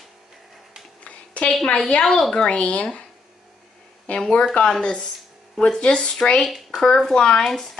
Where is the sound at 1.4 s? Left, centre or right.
Left.